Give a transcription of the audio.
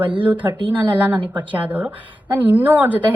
12, 13ಅಲ್ಲೆಲ್ಲ ನನಗೆ ಪರಿಚಯ ಆದವರು. ನಾನು ಇನ್ನೂ ಅವ್ರ ಜೊತೆ.